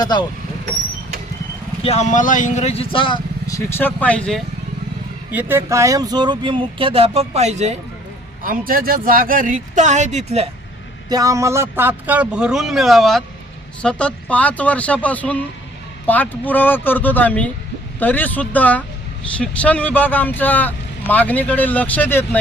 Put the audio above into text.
आहोत की आम्हाला इंग्रजीचा शिक्षक पाहिजे, येथे कायमस्वरूपी मुख्याध्यापक पाहिजे. आमच्या ज्या जागा रिक्त आहेत इथल्या, त्या आम्हाला तात्काळ भरून मिळावात. सतत 5 वर्षापासून पाठपुरावा करतो आम्ही, तरीसुद्धा शिक्षण विभाग आमच्या मागणीकडे लक्ष देत नाही.